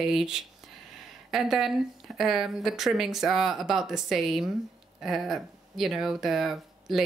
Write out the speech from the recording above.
Page. And then the trimmings are about the same. You know, the